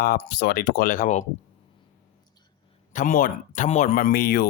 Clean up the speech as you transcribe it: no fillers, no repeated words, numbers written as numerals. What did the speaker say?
บ สวัสดีทุกคนเลยครับผม ทั้งหมดมันมีอยู่